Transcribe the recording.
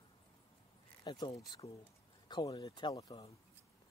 That's old school. Calling it a telephone.